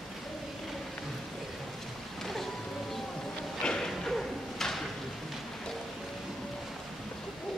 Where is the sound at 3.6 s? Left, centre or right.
Centre.